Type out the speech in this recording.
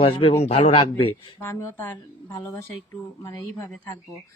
এবং ভালো রাখবে। বা আমিও তার ভালোবাসা একটু মানে এইভাবে থাকবো।